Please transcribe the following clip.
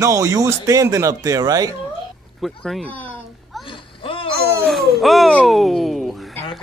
No, you were standing up there, right? Whipped cream. Oh!